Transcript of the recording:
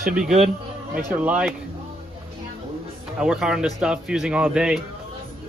Should be good. Make sure to like. I work hard on this stuff, fusing all day.